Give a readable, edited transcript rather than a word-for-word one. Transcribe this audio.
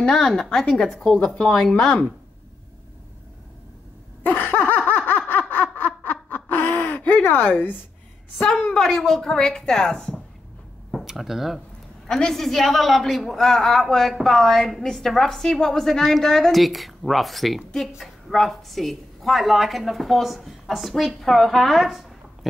Nun. I think that's called a flying mum. Who knows? Somebody will correct us. I don't know. And this is the other lovely artwork by Mr. Roughsey. What was the name, David? Dick Roughsey. Dick Roughsey. Quite like it. And of course, a sweet pro heart.